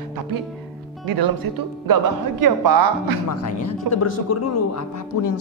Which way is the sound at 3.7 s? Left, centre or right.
Left.